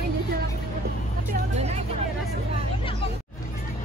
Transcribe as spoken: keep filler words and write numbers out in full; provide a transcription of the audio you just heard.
Tapi.